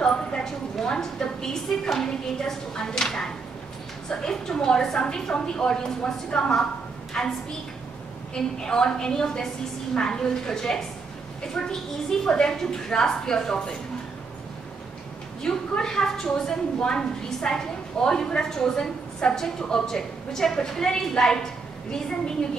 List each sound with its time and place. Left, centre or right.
0.0 s a woman's voice: centre
8.4 s a woman's voice: centre
15.4 s a woman's voice: centre